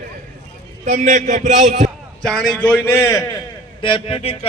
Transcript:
તમને ગભરાવશે. જાણી જોઈને ડેપ્યુટી.